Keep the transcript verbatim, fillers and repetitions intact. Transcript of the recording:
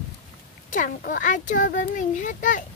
Chẳng có ai chơi với mình hết đấy.